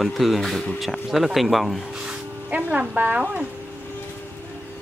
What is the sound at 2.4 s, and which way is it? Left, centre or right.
Speech, right.